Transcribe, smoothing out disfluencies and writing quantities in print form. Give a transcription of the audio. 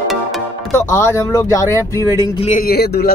तो आज हम लोग जा रहे हैं प्री वेडिंग के लिए। ये दूल्हा।